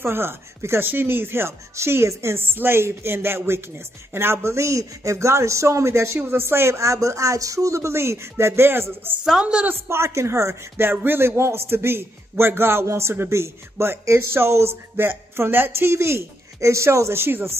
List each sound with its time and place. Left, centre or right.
0.0 s speech: right
9.2 s a woman's voice: centre
9.8 s speech: right